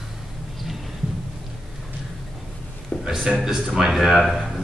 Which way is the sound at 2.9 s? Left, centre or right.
Left.